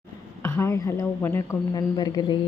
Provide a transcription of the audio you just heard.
Hi, hello, வணக்கம் நண்பர்களே.